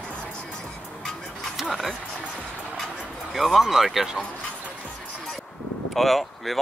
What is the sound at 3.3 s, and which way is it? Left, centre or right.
Speech, centre.